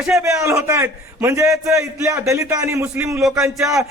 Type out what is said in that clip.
कसे बेहाल होत आहेत. म्हणजेच इथल्या दलित आणि मुस्लिम लोकांच्या.